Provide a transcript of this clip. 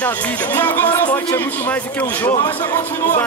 Da vida. O esporte é muito mais do que um jogo.